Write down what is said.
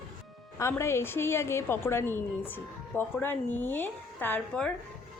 আমরা এসেই আগে পকোড়া নিয়ে নিয়েছি। পকোড়া নিয়ে তারপর।